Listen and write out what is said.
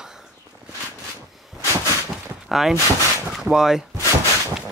1, 2.